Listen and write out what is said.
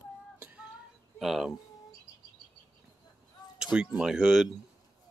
Tweaked my hood.